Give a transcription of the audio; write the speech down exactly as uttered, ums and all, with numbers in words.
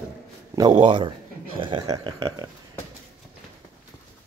No water.